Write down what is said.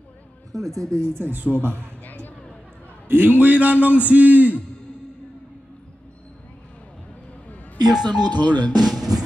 喝了这杯再说吧，因为咱拢是一是木头人。